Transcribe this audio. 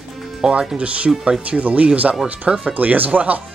Or I can just shoot right through the leaves. That works perfectly as well.